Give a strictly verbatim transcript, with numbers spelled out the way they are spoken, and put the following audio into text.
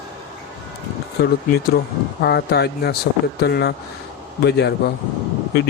ખેડૂત મિત્રો, આ હતા આજના સફેદ તલના બજાર ભાવ.